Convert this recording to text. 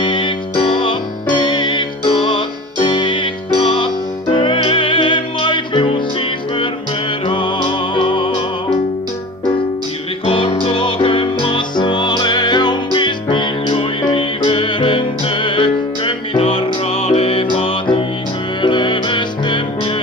Tic tac, tic tac, tic tac, e mai più si fermerà. Il ricordo che m'assale è un bisbiglio irriverente che mi narra le fatiche, le bestemmie.